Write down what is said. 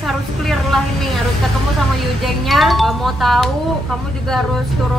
Harus clear lah ini, harus ketemu sama Yujengnya. Gak mau tahu, kamu juga harus turun.